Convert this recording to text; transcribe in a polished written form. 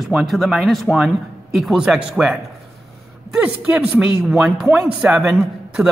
1 to the minus 1 equals x squared. This gives me 1.7 to the